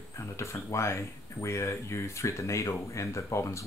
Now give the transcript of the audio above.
in a different way, where you thread the needle and the bobbins